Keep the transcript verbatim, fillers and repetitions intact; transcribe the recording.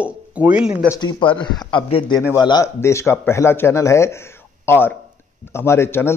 कोयल industry पर update देने वाला देश का पहला चैनल है और हमारे चैनल।